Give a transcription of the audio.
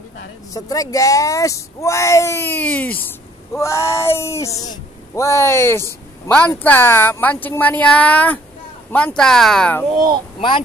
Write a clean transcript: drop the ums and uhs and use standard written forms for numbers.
Strike guys. Wais. Wais. Wais. Mantap, mancing mania. Mantap.